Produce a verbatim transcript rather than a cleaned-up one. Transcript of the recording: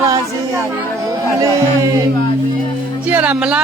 ပါစေ။မလေးကြည့်ရတာမလား။